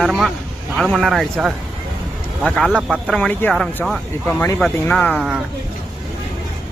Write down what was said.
நேரமாக 4 மணி நேரம் ஆயிடுச்சா? அது காலைல 10:30 மணிக்கு ஆரம்பித்தோம். இப்போ மணி பார்த்தீங்கன்னா.